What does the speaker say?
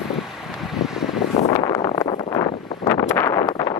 (no speech)